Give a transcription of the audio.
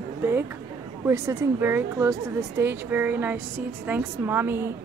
Big. We're sitting very close to the stage, very nice seats. Thanks, mommy.